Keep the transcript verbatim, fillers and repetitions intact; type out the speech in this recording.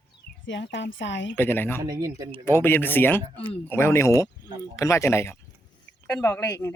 เสียงตามสาย เป็นยังไงเนาะ มันได้ยินเป็น โอ้เป็นเสียง อืม แววในหู เพิ่นว่าจังไดครับ เป็นบอกเลขนี่